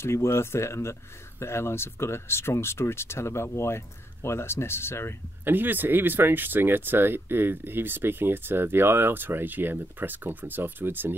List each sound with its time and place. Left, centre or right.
0.0 s speech: left
5.4 s speech: right